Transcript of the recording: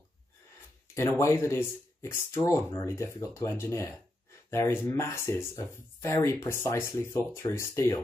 in a way that is extraordinarily difficult to engineer. There is masses of very precisely thought through steel.